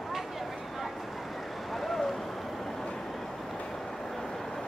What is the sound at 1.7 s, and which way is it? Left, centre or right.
Vehicle, centre.